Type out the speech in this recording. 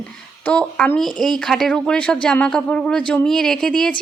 তো আমি এই খাটের উপরে সব জামা কাপড়গুলো জমিয়ে রেখে দিয়েছি।